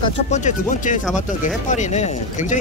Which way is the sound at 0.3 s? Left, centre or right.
Left.